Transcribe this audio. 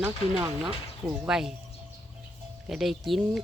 เนาะพี่น้องเนาะปลูกไว้ ก็ได้กิน